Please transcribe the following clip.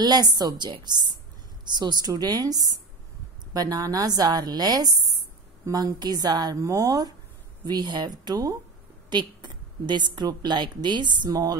Less objects. So students, bananas are less, monkeys are more. We have to tick this group like this, small.